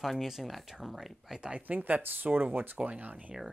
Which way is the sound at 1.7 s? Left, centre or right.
Right.